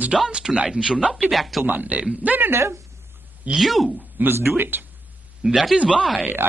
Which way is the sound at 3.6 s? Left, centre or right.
Centre.